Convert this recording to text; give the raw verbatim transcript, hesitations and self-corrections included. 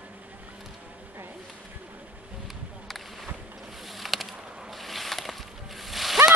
All right. Come on.